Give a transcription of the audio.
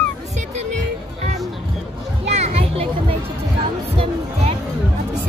We zitten nu ja, eigenlijk een beetje te dansen, niet echt. Want we